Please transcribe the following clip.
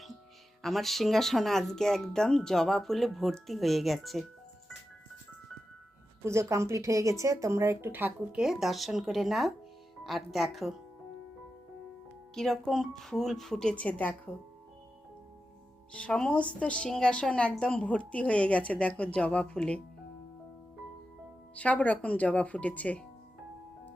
আমার সিংহাসন আজকে একদম জবা ফুলে ভর্তি হয়ে গেছে। পুজো কমপ্লিট হয়ে গেছে, তোমরা একটু ঠাকুরকে দর্শন করে নাও। আর দেখো কীরকম ফুল ফুটেছে, দেখো সমস্ত সিংহাসন একদম ভর্তি হয়ে গেছে। দেখো জবা ফুলে, সব রকম জবা ফুটেছে।